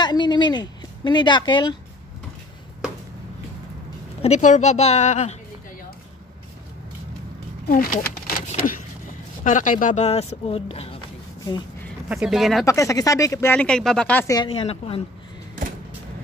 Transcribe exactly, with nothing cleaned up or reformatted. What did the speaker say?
Mini, mini. Mini dakil. Hindi for Baba. Opo. Para kay Baba Suod. Okay. Pakibigay na. Paki, sabi galing kay Baba kasi yan, yan ako ano.